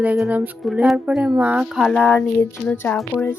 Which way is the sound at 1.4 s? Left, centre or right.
Right.